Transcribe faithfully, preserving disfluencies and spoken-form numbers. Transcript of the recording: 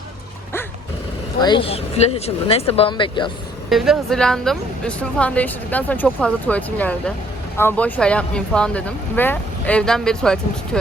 Ay, flash açıldı. Neyse, babamı bekliyoruz. Evde hazırlandım. Üstümü falan değiştirdikten sonra çok fazla tuvaletim geldi. Ama boş ver, yapmayayım falan dedim. Ve evden beri tuvaletim tutuyor.